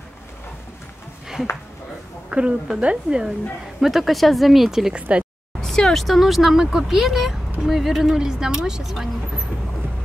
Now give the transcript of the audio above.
Круто, да, сделали? Мы только сейчас заметили, кстати. Все, что нужно, мы купили. Мы вернулись домой. Сейчас Ваня.